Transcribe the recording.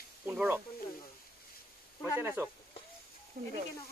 15 হৈছে নাই চাওক।